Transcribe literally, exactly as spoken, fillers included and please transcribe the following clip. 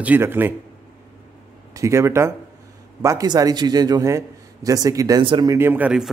रख लें, ठीक है बेटा। बाकी सारी चीज़ें जो हैं, जैसे कि डेंसर मीडियम का।